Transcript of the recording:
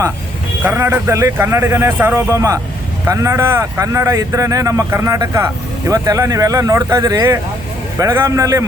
ಕರ್ನಾಟಕದಲ್ಲಿ ಕನ್ನಡಿಗನೇ ಸಾರ್ವಭೌಮ. ಕನ್ನಡ ಕನ್ನಡ ಇದ್ರೇ ನಮ್ಮ ಕರ್ನಾಟಕ. ಇವತ್ತೆಲ್ಲ ನೀವೆಲ್ಲ ನೋಡ್ತಾ ಇದ್ದೀರಿ, ಬೆಳಗಾಂನಲ್ಲಿ.